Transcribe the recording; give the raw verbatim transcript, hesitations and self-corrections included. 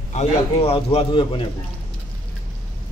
ଆଉ ୟାକୁ ଆଉ ଧୁଆ ଧୁଇ ହେବନି ୟାକୁ।